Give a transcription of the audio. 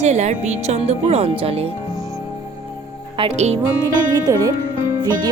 জেলার বীরচন্দ্রপুর অঞ্চলে। আর এই মন্দিরের ভিতরে ভিডিও